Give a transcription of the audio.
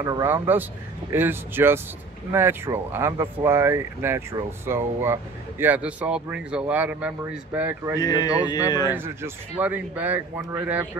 Around us is just natural, on the fly, natural. So yeah, this all brings a lot of memories back right here. Those memories are just flooding back one right after.